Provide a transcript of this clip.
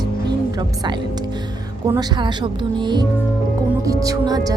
Pin drop silent, কোনো সারা শব্দ নেই, কোনো কিচ্ছু না।